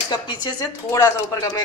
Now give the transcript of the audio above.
इसका पीछे से थोड़ा सा ऊपर का मैं।